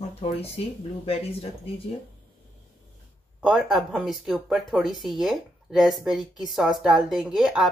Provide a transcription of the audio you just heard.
और थोड़ी सी ब्लूबेरीज रख दीजिए। और अब हम इसके ऊपर थोड़ी सी ये रास्पबेरी की सॉस डाल देंगे। आप